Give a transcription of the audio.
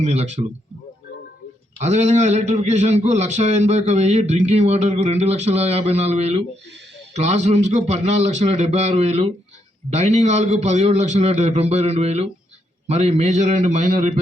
లక్షలు. అదేవిధంగా ఎలక్ట్రిఫికేషన్కు 1,81,000, drinking వాటర్కు 2,54,000, class రూమ్స్కు 14,76,000, dining హాల్కు 17,92,000, మరి major and minor repair.